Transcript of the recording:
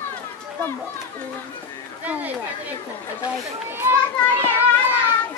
阁无有讲话，这个。